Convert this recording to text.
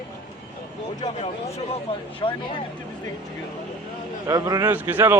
Hocam ya kusura bakma, Şahinoğlu gitti, biz de gittik. Ömrünüz güzel.